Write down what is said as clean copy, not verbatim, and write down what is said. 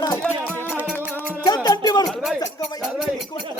చందంటి వాడు.